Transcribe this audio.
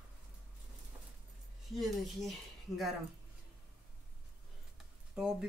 ये देखिए गरम टॉप भी।